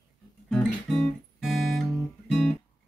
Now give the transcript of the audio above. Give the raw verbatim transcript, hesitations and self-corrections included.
(no speech)